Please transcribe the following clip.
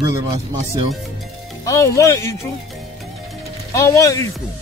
Grilling myself. I don't want to eat you. I don't want to eat you.